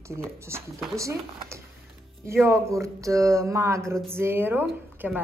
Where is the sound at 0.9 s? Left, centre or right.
Right.